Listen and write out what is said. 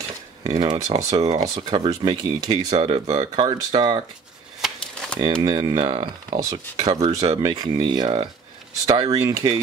You know, it's also covers making a case out of cardstock, and then also covers making the styrene case.